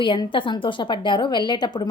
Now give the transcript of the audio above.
ఎంత సంతోషపడ్డారో. వెళ్ళేటప్పుడు.